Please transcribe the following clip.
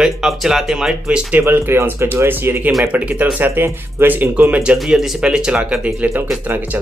अब चलाते हैं हमारे ट्विस्टेबल क्रेयॉन्स का जो है, ये देखिए मैपेड की तरफ से आते हैं। तो गाइस इनको मैं जल्दी जल्दी से पहले चलाकर देख लेता हूँ किस तरह के चलते।